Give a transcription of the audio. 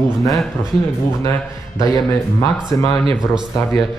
Profile główne dajemy maksymalnie w rozstawie